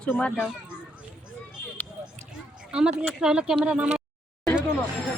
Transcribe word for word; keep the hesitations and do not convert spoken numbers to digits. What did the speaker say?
চুমা দাও। আমাদের একটা হলো ক্যামেরা নামাই।